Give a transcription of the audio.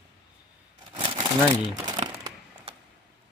Андан кийин.